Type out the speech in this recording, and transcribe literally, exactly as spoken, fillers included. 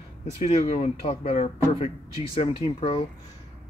This video we're going to talk about our Perfect G seventeen Pro.